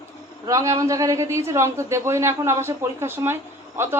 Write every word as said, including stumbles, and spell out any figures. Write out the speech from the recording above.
রং এমন জায়গায় রেখে দিয়েছে, রং তো দেবোই না এখন, আবার সে পরীক্ষার সময় অত।